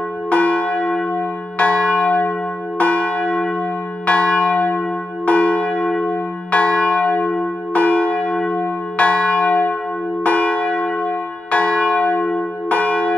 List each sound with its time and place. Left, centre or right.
0.3 s church bell: left